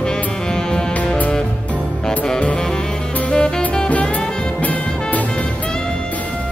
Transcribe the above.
(no speech)